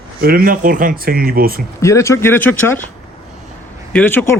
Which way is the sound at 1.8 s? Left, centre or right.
Centre.